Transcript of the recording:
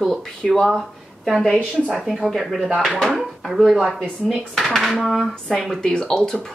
Pure foundation, so I think I'll get rid of that one. I really like this NYX primer. Same with these Ulta.